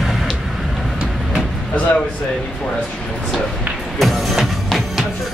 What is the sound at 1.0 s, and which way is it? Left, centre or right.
Vehicle, centre.